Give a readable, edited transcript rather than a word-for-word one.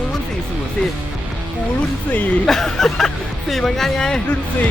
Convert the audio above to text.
รุ่น 40 สิ กูรุ่น 4 4เหมือนกันไง รุ่น